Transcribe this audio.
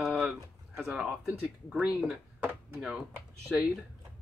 Has an authentic green, you know, shade.